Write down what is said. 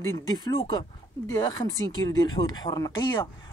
غادي ندي فلوكه نديها 50 كيلو ديال الحوت الحر نقية.